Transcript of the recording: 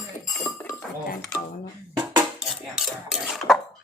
จานเขาเนาะ